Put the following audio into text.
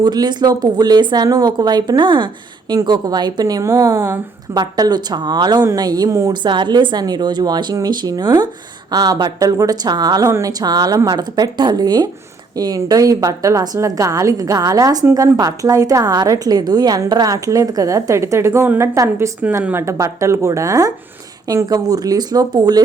ఉర్లీస్లో పువ్వులు వేసాను ఒకవైపున, ఇంకొక వైపునేమో బట్టలు చాలా ఉన్నాయి. 3 సార్లు వేసాను ఈరోజు వాషింగ్ మిషన్. ఆ బట్టలు కూడా చాలా ఉన్నాయి, చాలా మడత పెట్టాలి. ఏంటో ఈ బట్టలు అసలు గాలి వేస్తుంది కానీ బట్టలు అయితే ఆరట్లేదు, ఎండ రావట్లేదు కదా, తడి తడిగా ఉన్నట్టు అనిపిస్తుంది అనమాట బట్టలు కూడా. ఇంకా ఉర్లీస్లో పువ్వులు.